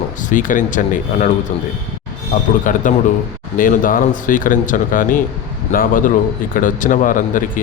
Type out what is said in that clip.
స్వీకరించండి అని అడుగుతుంది. అప్పుడు కర్దముడు, నేను దానం స్వీకరించను, కానీ నా బదులు ఇక్కడ వచ్చిన వారందరికీ.